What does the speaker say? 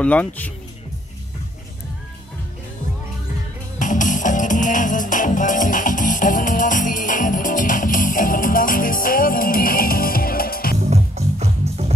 Lunch.